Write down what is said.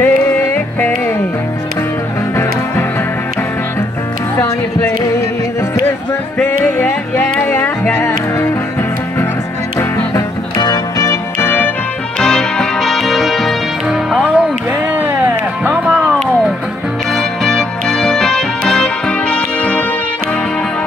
Hey, hey. Song you play this Christmas Day, yeah, yeah, yeah, yeah. Oh yeah, come on.